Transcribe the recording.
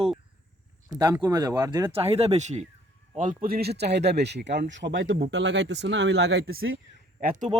দাম কমে যাবো। আর যেটা চাহিদা বেশি, অল্প জিনিসের চাহিদা বেশি, কারণ সবাই তো ভুট্টা লাগাইতেছে না, আমি লাগাইতেছি। এত।